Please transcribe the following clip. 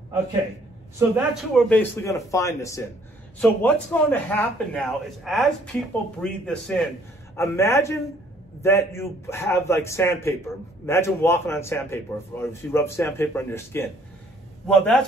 Okay, so that's who we're basically going to find this in. So what's going to happen now is as people breathe this in, imagine that you have like sandpaper. Imagine walking on sandpaper, or if you rub sandpaper on your skin. Well, that's